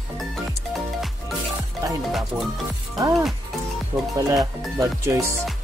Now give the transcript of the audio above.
Ay, natapon. Ah, huwag pala. Bad choice.